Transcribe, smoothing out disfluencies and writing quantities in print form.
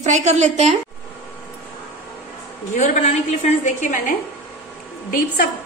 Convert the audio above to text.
Fry कर लेते हैं। घेवर बनाने के लिए फ्रेंड्स देखिए मैंने डीप सा